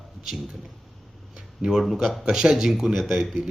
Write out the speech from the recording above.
जिंकणे. निवडणुका कशा जिंकून येता येतील?